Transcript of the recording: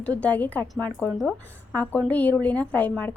ಉದ್ದಾಗಿ cut ಮಾಡಿಕೊಂಡು ಹಾಕ್ಕೊಂಡು ಈರುಳ್ಳಿನ ಫ್ರೈ.